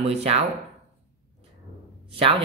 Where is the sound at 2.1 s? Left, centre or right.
Right.